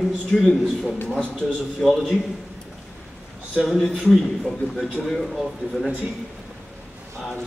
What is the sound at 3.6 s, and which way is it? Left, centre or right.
Speech, centre.